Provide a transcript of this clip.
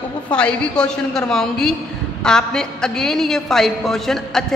आपको 5 ही क्वेश्चन करवाऊंगी, आपने अगेन ये 5 क्वेश्चन अच्छे।